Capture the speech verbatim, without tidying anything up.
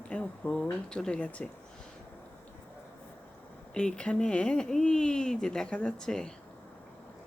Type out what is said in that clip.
ওহো, চলে গেছে। এইখানে এই যে দেখা যাচ্ছে।